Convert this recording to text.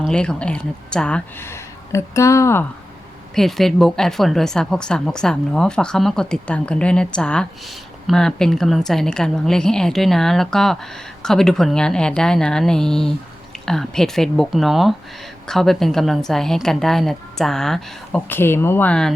เลขของแอดนะจ๊ะ แล้วก็ เพจ Facebook แอดฝนรวยทรัพย์6363เนาะฝากเข้ามากดติดตามกันด้วยนะจ๊ะ มาเป็นกำลังใจในการวางเลขให้แอดด้วยนะ แล้วก็เข้าไปดูผลงานแอดได้นะใน เพจ Facebook เนาะเข้าไปเป็นกำลังใจให้กันได้นะจ๊ะ โอเคเมื่อวาน